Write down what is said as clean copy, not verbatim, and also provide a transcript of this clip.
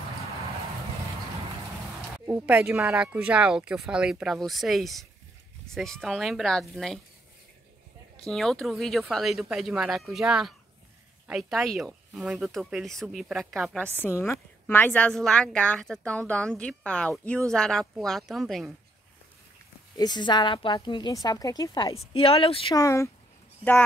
O pé de maracujá, ó, que eu falei pra vocês. Vocês estão lembrados, né? Que em outro vídeo eu falei do pé de maracujá. Aí tá aí, ó. Mãe botou pra ele subir pra cá, pra cima. Mas as lagartas estão dando de pau. E os arapuá também. Esses arapuá que ninguém sabe o que é que faz. E olha o chão da